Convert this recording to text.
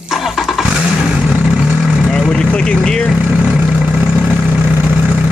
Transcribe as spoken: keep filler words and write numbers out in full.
All right, would you click it in gear?